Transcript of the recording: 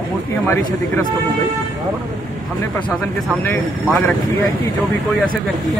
मूर्ति हमारी क्षतिग्रस्त हो गई। हमने प्रशासन के सामने मांग रखी है कि जो भी कोई ऐसे व्यक्ति है।